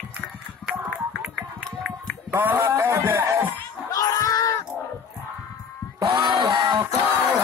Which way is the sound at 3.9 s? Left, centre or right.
Left.